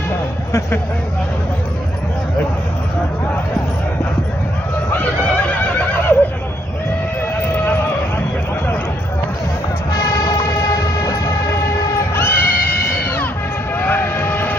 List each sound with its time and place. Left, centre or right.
5.2 s neigh: left
9.9 s vehicle: left
12.2 s neigh: left
13.7 s vehicle: left